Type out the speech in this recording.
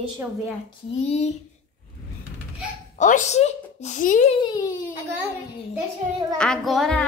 Deixa eu ver aqui. Oxi, Gi! Agora, deixa eu ir lá. Agora.